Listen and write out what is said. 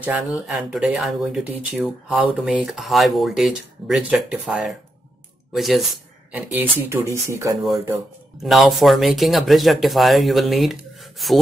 Channel, and today I'm going to teach you how to make a high voltage bridge rectifier, which is an AC to DC converter. Now for making a bridge rectifier you will need 4